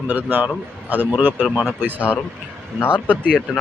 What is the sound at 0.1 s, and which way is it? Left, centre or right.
A man's voice, right.